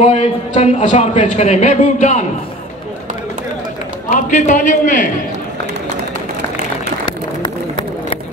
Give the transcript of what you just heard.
चंद अशार पेश करें। महबूब जान, आपकी तालियों में।